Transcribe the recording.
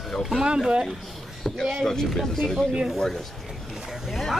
Come on, Brett. Construction business, so they be doing work.